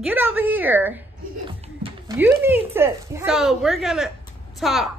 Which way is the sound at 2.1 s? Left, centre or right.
Centre.